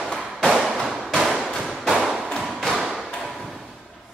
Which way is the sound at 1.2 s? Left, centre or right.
Centre.